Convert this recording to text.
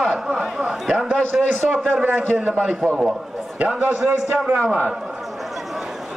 Yandosh rais otlar bilan keldi Malik polvon. Yandosh raisga ham rahmat.